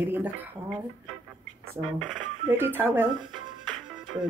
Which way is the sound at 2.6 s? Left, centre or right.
Centre.